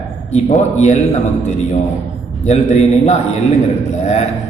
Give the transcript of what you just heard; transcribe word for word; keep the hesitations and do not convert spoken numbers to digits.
இப்போ எல் நமக்கு தெரியும். எல் தெரியும் இல்லைங்களா? எல்லுங்கிற இடத்துல.